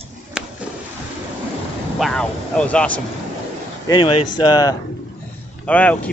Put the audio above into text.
Wow, that was awesome. Anyways, all right, we'll keep.